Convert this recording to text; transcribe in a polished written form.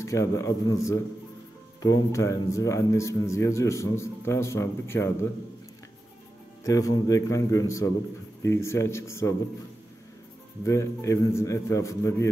Kağıda adınızı, doğum tarihinizi ve anne isminizi yazıyorsunuz. Daha sonra bu kağıdı telefonunuzda ekran görüntüsü alıp, bilgisayar çıktısı alıp ve evinizin etrafında bir